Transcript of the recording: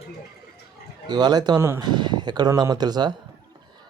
ఇవాళ అయితే మనం ఎక్కడున్నామో తెలుసా?